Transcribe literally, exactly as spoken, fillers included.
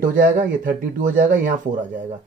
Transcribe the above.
हो जाएगा, ये थर्टी टू हो जाएगा, यहाँ फोर आ जाएगा।